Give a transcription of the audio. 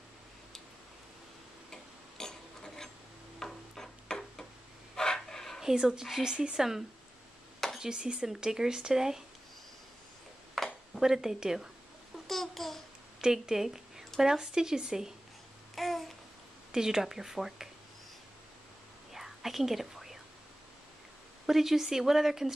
Hazel, did you see some diggers today? What did they do? Dig, dig. Dig, dig. What else did you see? Did you drop your fork? Yeah, I can get it for you. What did you see? What other